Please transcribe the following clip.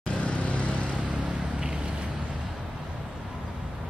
(no speech)